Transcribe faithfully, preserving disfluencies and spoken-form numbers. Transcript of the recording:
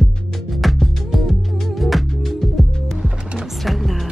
Salad.